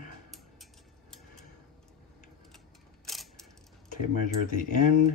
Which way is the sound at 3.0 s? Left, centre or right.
Centre.